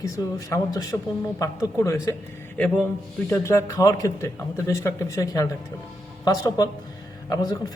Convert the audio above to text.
কিছু সামঞ্জস্যপূর্ণ পার্থক্য রয়েছে এবং দুইটা ড্রাগ খাওয়ার ক্ষেত্রে আমাদের বেশ কয়েকটা বিষয় খেয়াল রাখতে হবে। First of all, আমরা যখন